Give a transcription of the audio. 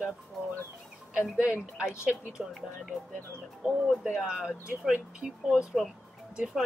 For, and then I checked it online, and then I'm like, oh, there are different peoples from different.